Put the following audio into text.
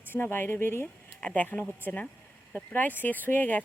না বাইরে বেরিয়ে, আর দেখানো হচ্ছে না। তো প্রায় শেষ হয়ে গেছে।